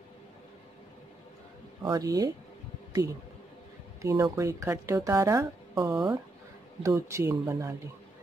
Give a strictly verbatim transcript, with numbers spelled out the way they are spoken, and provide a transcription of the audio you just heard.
और ये तीन, तीनों को इकट्ठे उतारा और दो चेन बना ली।